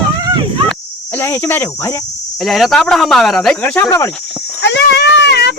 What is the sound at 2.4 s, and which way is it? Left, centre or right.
Speech, centre.